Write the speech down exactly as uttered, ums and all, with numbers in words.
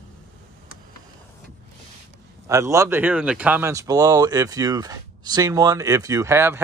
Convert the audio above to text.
I'd love to hear in the comments below if you've seen one, if you have.